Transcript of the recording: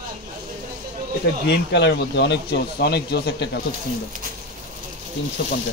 এটা গ্রিন কালারের মধ্যে অনেক জোস, অনেক জোস একটা কালার, খুব সুন্দর। 350।